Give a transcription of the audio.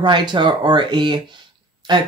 Writer or a